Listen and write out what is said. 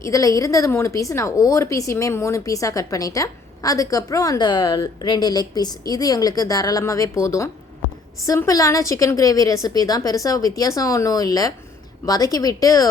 இதில் இருந்தது 3 பீஸ். நான் ஒவ்வொரு பீஸையுமே 3 பீஸாக கட் பண்ணிட்டேன். அதுக்கப்புறம் அந்த 2 லெக் பீஸ், இது எங்களுக்கு தாராளமாகவே போதும். சிம்பிளான chicken gravy recipe தான், பெருசாக வித்தியாசம் ஒன்றும் இல்லை. வதக்கி விட்டு.